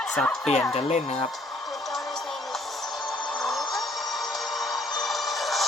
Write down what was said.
สับเปลี่ยนกันเล่นนะครับ Your daughter's name is Moira?